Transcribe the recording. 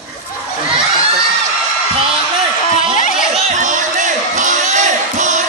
ถอดเลยถอดเลยถอดเลยถอดเลยถอด